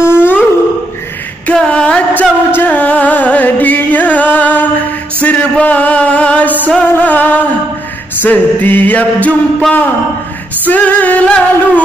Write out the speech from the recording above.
Kacau jadinya, serba salah. Setiap jumpa selalu.